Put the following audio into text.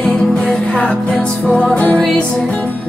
It happens for a reason.